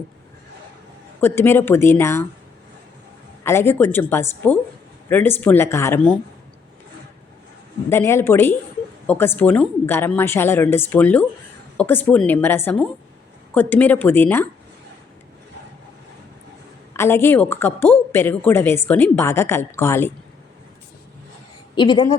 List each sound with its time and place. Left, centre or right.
1.2 s a woman's voice: centre
3.4 s a woman's voice: centre
7.9 s a woman's voice: centre
16.9 s a woman's voice: centre
21.8 s a woman's voice: centre